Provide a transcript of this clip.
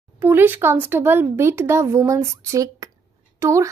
Police constable bit the woman's cheek, tore.